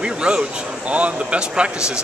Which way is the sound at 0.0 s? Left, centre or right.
Right.